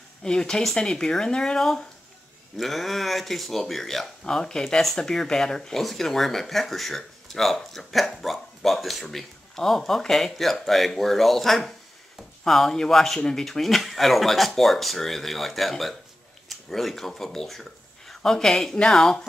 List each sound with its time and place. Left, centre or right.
0.2 s speech: centre